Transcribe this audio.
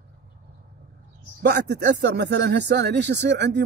بعد تتأثر مثلا هسه أنا ليش يصير عندي؟